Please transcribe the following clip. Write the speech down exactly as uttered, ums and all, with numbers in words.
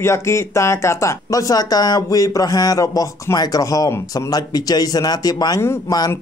យ៉ាគីតាកាតា។ ដោយសារការវាយប្រហាររបស់ខ្មែរក្រហម សម្ដេចពិជ័យសេនាទៀបាញ់បាន